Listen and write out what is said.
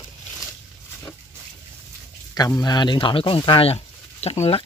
Cầm điện thoại có con tay à, chắc nó lắc.